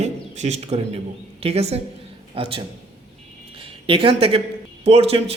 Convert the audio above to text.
Fixed করে নেব, ঠিক আছে। আচ্ছা, এখান থেকে পশ্চিম।